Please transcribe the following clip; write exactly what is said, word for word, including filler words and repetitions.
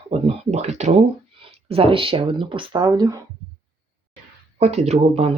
Одну двохлітрову. Зараз ще одну поставлю. От і другу баночку.